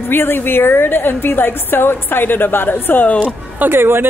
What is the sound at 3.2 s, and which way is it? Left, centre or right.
Speech, right.